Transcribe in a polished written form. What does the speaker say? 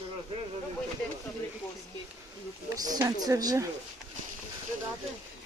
Все, це вже.